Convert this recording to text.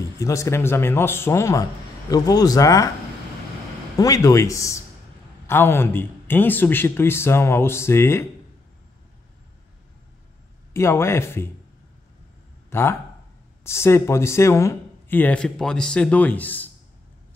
E nós queremos a menor soma, eu vou usar 1 e 2, aonde em substituição ao C e ao F, tá? C pode ser 1 e F pode ser 2.